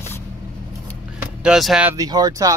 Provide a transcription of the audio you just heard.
Does have the hardtop